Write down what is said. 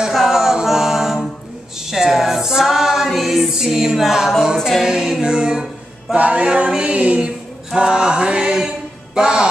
Olam, she'asa nisim la'avotenu bayamim hahem.